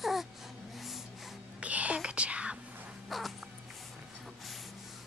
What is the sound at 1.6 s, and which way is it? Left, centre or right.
Whispering, right.